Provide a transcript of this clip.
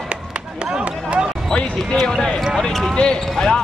可以前啲，我哋前啲，係啦。